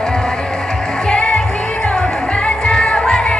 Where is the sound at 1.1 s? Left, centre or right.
Left.